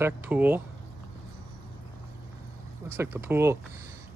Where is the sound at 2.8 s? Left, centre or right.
Centre.